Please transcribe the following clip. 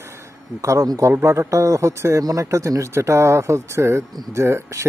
কারণ গলব্লাডারটা হচ্ছে এমন একটা জিনিস যেটা হচ্ছে যে সে